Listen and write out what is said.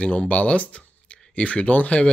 On ballast. If you don't have